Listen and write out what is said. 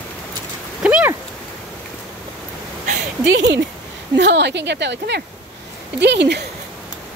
Come here. Dean. No, I can't get up that way. Come here. Dean.